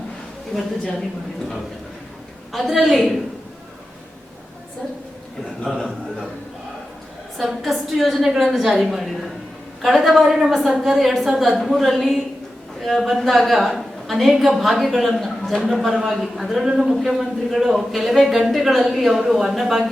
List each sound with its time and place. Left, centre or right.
2.5 s speech: centre
5.6 s speech: centre
7.3 s speech: centre